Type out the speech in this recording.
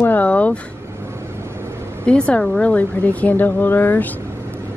12. These are really pretty candle holders.